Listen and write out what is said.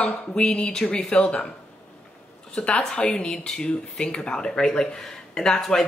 We need to refill them. So that's how you need to think about it, right? Like, and that's why